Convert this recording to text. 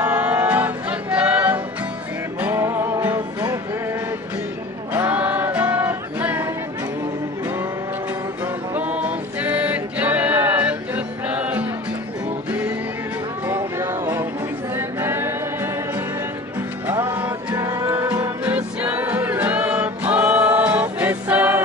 Notre cœur, ces mots sont écrits à la craie. Nous vous offrons ces quelques fleurs pour dire combien on vous aimait. Adieu, monsieur le professeur.